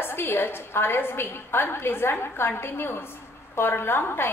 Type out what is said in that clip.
STH RSB unpleasant continues for a long time.